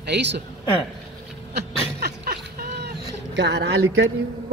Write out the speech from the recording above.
É isso? É. Caralho, que animal.